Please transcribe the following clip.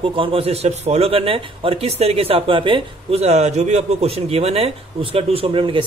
कौन कौन से स्टेप्स फॉलो करना है और किस तरीके से आपको यहाँ पे उस जो भी आपको क्वेश्चन गिवन है उसका टूस कॉम्प्लीमेंट कैसे।